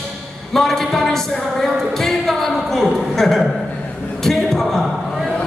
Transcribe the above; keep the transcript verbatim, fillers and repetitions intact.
Na hora que está no encerramento, quem está lá no culto? Quem está lá?